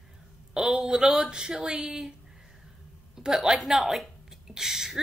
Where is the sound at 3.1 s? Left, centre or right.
Centre.